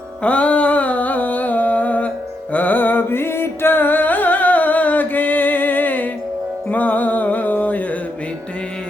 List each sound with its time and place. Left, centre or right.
0.2 s music: left